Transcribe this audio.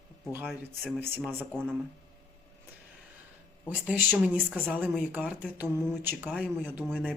Пугають цими всіма законами. Ось те, що мені сказали мої карти, тому чекаємо. Я думаю,